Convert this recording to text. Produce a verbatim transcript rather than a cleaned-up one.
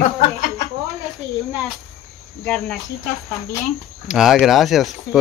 De frijoles y unas garnachitas también. Ah, gracias. Sí.